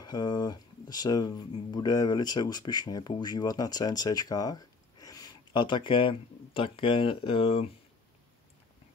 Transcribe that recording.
Se bude velice úspěšně používat na CNCčkách a také.